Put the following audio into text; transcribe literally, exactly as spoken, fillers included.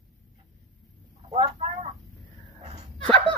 Wapa.